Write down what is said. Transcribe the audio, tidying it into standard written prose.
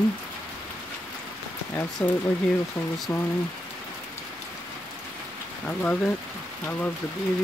Absolutely beautiful this morning. I love it. I love the beauty.